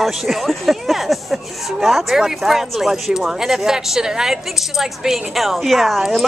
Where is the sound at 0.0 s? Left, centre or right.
Centre.